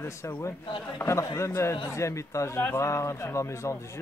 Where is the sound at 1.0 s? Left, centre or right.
Left.